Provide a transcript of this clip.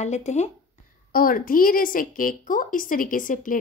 लेते हैं और धीरे से केक को इस तरीके से प्लेट।